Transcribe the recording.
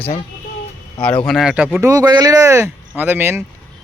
আর ওখানে একটা পুটু কই গেলি রে, আমাদের মেন।